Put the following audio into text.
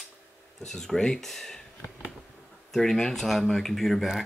This is great. 30 minutes, I'll have my computer back.